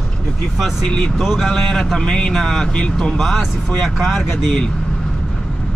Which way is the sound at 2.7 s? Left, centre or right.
Centre.